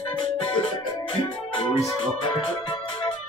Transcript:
We score.